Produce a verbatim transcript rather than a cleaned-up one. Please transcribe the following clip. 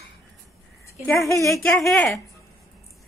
क्या है ये, क्या है?